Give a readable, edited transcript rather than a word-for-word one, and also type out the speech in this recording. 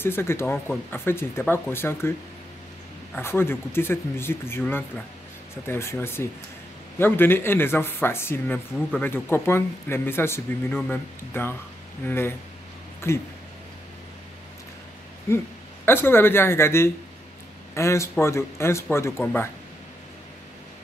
C'est ça que tu te rends compte. En fait, tu n'étais pas conscient que, à force d'écouter cette musique violente là, ça t'a influencé. Je vais vous donner un exemple facile même pour vous permettre de comprendre les messages subliminaux même dans les clips. Est-ce que vous avez déjà regardé un sport de combat?